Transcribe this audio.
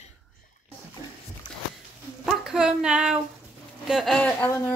Back home now. Eleanor.